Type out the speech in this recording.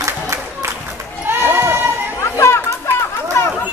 Encore, encore, encore.